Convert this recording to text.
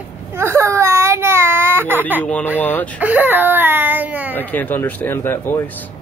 Moana. What do you want to watch? Moana. I can't understand that voice.